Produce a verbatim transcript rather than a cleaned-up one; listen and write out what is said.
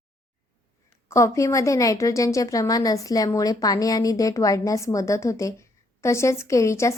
कॉफीमध्ये नायट्रोजनचे प्रमाण असल्यामुळे पाने आणि देठ वाढण्यास मदत होते. तसेच केळीच्या.